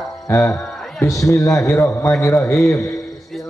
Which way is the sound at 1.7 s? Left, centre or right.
Left.